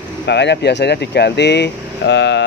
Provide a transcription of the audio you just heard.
Makanya biasanya diganti.